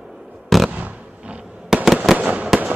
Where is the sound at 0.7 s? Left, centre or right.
Right.